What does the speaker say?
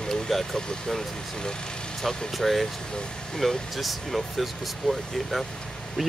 We got a couple of penalties, talking trash, just, physical sport, getting out.